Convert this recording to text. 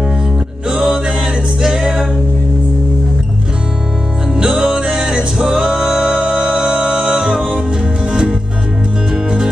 And I know that it's there. I know that it's home.